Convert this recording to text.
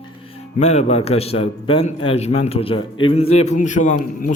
Merhaba arkadaşlar, ben Ercüment Hoca. Evinize yapılmış olan